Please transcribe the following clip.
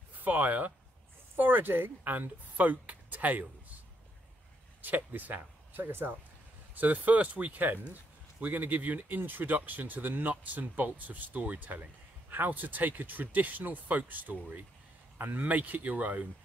Fire, foraging, and folk tales. Check this out. Check this out. So the first weekend, we're going to give you an introduction to the nuts and bolts of storytelling. How to take a traditional folk story and make it your own.